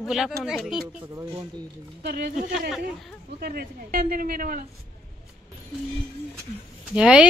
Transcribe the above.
बुला फोन कर रहे थे, वो कर रहे थे, वो कर रहे थे अंदर मेरा वाला। यही।